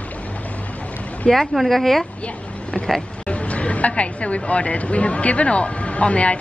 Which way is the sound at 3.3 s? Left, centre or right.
Left.